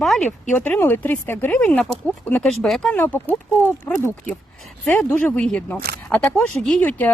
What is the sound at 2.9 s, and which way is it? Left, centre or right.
Speech, left.